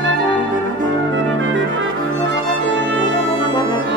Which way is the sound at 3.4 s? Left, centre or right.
Centre.